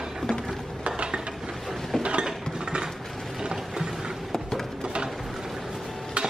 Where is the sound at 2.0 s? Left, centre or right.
Right.